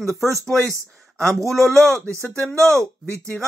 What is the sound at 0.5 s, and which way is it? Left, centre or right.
Speech, centre.